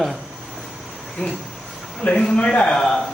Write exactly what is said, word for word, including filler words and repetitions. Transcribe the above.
Lain sama dah.